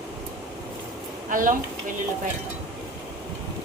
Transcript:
అల్లం వెల్లుల్లిపాయ.